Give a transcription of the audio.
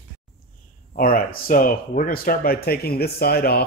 All right, so we're gonna start by taking this side off.